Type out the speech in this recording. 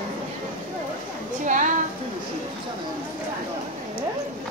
吃完啊。